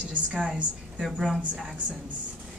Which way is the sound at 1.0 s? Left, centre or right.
Centre.